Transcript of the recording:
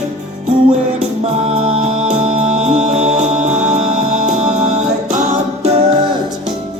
Who am I? A bird.